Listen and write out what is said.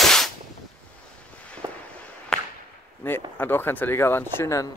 Ne, hat auch kein Zerleger, aber einen schönen